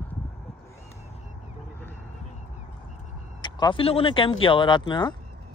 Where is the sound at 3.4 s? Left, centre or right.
Centre.